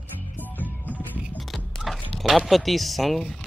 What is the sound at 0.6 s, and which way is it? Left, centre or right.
Music, left.